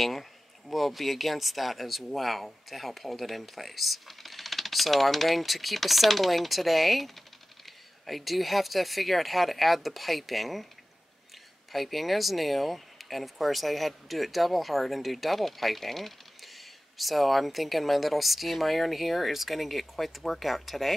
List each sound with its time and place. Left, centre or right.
0.0 s speech: centre
11.7 s speech: centre